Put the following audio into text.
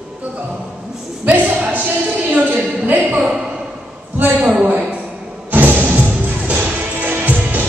გოგო. ბესო ყარშიანი თუ ნინო მჭედლი, black or white?